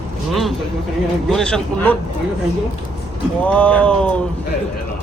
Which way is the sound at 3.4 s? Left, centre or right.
Centre.